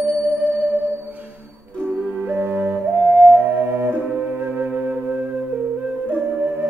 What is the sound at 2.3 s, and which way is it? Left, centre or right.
Music, right.